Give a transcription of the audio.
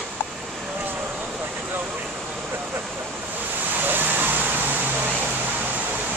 Like it, don't we?